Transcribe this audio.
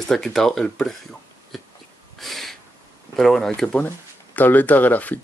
Está quitado el precio. Pero bueno, ahí que pone tableta gráfica.